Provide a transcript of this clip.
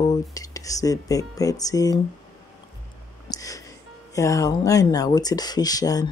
The back pattern. Ya, unganaki ukuthi lifishane.